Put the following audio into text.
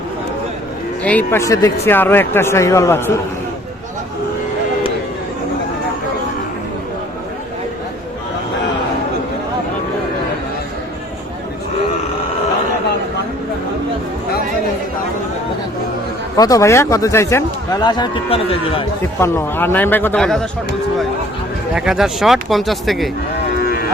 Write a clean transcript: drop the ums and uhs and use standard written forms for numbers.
এই পাশে দেখছি আরো একটা শাহিওয়াল বাছুর। কত ভাইয়া, কত চাইছেন? 53। আর নাইম ভাই কত বললো? 1000 শর্ট 50 থেকে।